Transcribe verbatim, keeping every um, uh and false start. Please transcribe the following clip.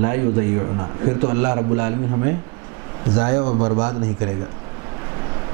ला युज़य्यिउना, फिर तो अल्लाह रब्बुल आलमीन हमें ज़ाया और बर्बाद नहीं करेगा।